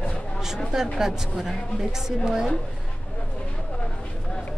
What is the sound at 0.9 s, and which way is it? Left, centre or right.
A woman's voice, centre.